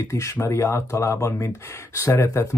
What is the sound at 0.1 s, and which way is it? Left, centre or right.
Speech, left.